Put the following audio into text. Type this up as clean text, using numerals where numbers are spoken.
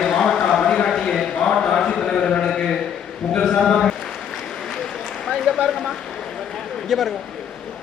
மாவட்ட வழிகாட்டிய மாவட்ட ஆட்சித்தலைவர்களுக்கு உங்கள் சார்பாக இங்க பாருங்கம்மா. இங்க பாருங்க.